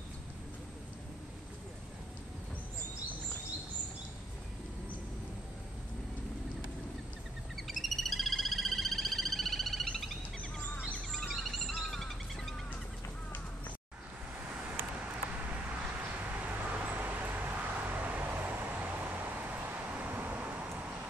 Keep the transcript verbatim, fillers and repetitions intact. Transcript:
(no speech)